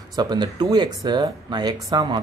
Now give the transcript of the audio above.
So அப்போ இந்த 2xஐ நான் எக்ஸாக.